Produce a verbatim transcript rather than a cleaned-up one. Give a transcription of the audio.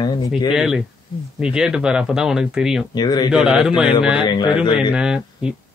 நீ கேளு, நீ கேட்டு பாரு, அப்பதான் உனக்கு தெரியும் இதோட அருமை என்ன, பெருமை என்ன.